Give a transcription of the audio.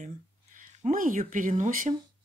Мы ее переносим.